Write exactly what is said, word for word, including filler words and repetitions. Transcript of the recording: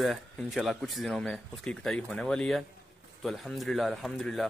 है इंशाल्लाह कुछ दिनों में उसकी कटाई होने वाली है। तो अल्हम्दुलिल्लाह अल्हम्दुलिल्लाह।